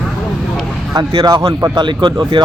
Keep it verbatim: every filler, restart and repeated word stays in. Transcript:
Ang tirahon patalikod o tirahon.